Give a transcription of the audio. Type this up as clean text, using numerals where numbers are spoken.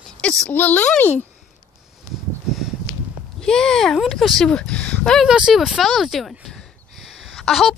It's Lalooney. Yeah, I'm gonna go see what Fellow's doing. I hope.